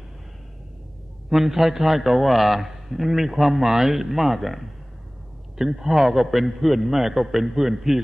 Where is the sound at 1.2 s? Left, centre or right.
Centre.